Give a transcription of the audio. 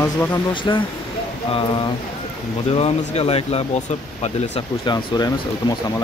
Aziz vatandoshlar, videolarimizga layklar bosib, поделиться qo'yishlarini so'raymiz. Iltimos.